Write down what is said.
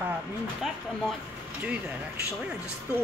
In fact, I might do that actually. I just thought.